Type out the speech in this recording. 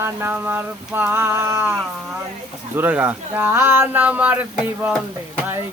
আমার পান, জোরে গা। গান আমার জীবন রে ভাই।